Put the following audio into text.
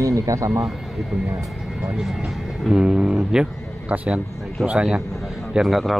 Nikah sama ibunya. Ya, kasihan susahnya biar nggak terlalu.